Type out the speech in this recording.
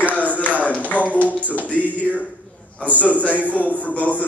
Guys, that I am humbled to be here. I'm so thankful for both of